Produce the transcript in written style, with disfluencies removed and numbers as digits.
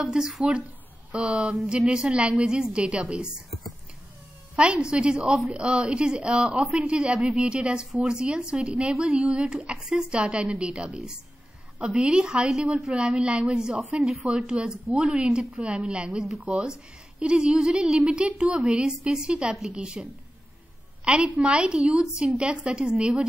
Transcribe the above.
Of this fourth generation language is database. Fine. So it is often it is abbreviated as 4GL. So it enables user to access data in a database. A very high level programming language is often referred to as goal oriented programming language because it is usually limited to a very specific application and it might use syntax that is never